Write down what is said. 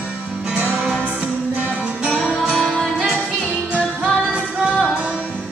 There was in Babylon a king upon his throne.